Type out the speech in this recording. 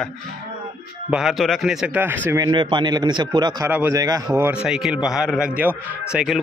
बाहर तो रख नहीं सकता, सीमेंट में पानी लगने से पूरा ख़राब हो जाएगा। और साइकिल बाहर रख दिया, साइकिल।